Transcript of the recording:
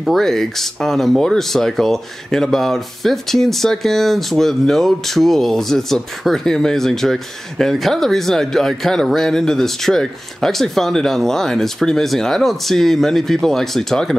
Brakes on a motorcycle in about 15 seconds with no tools. It's a pretty amazing trick. And kind of the reason I kind of ran into this trick, I actually found it online. It's pretty amazing. I don't see many people actually talking